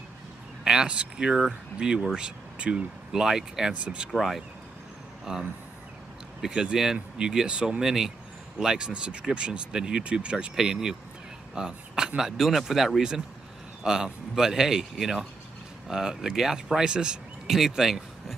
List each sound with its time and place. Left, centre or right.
0.7 s speech: centre
3.8 s speech: right
5.2 s speech: centre
11.5 s a sound: centre
12.2 s speech: centre